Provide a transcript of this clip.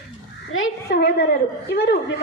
Right ಸಹೋದರರು. ಇವರು.